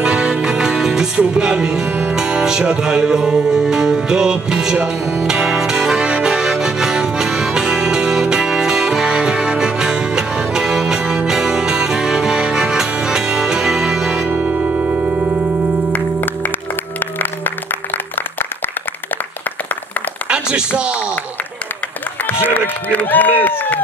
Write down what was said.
Gdy z kumplami siadają do picia. Andrzej Szcza! Przemek Chmielu-Chmielewski.